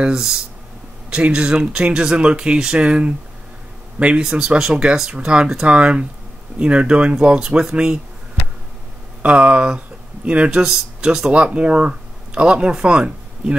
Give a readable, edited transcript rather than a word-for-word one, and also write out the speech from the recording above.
As changes in location, maybe some special guests from time to time, you know, doing vlogs with me. You know, just a lot more fun.